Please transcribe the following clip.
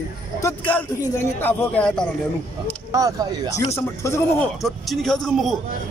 तत्काल थुकिं चाहिँ नि ताःफ्वः काये ताल नु। झीगु थ्व जक मखु, थ्व चिनिख्यः जक मखु।